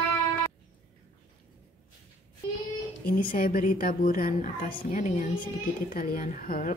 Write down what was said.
Ini saya beri taburan atasnya dengan sedikit Italian herb.